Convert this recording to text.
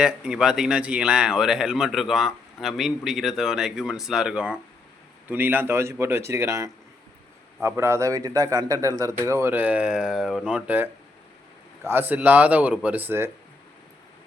இங்கே பார்த்தீங்கன்னா வச்சுக்கிங்களேன், ஒரு ஹெல்மெட் இருக்கும். அங்கே மீன் பிடிக்கிறதுக்கான எக்யூப்மெண்ட்ஸ்லாம் இருக்கும். துணிலாம் துவைச்சி போட்டு வச்சுருக்கிறேன். அப்புறம் அதை விட்டுட்டா கண்டென்ட் எழுதுறதுக்கு ஒரு நோட்டு, காசு இல்லாத ஒரு பர்ஸு.